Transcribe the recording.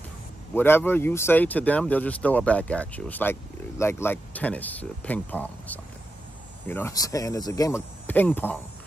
Whatever you say to them, they'll just throw it back at you. It's like tennis, ping pong or something. You know what I'm saying? It's a game of ping pong.